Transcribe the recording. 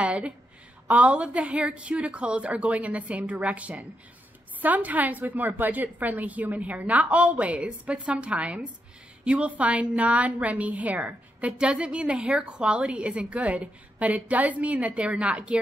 All of the hair cuticles are going in the same direction. Sometimes with more budget-friendly human hair, not always, but sometimes, you will find non-Remy hair. That doesn't mean the hair quality isn't good, but it does mean that they're not